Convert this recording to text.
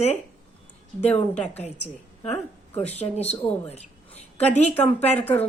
देऊन टाकायचे. हां, question is over. कधी कम्पेअर करू.